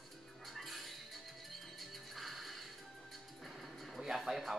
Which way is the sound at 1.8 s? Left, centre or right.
Centre.